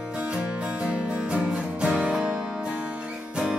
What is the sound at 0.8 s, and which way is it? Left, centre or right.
Music, centre.